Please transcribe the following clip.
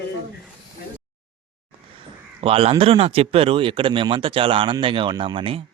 వాళ్ళందరూ నాకు చెప్పారు ఇక్కడ మేమంతా చాలా ఆనందంగా ఉన్నామని.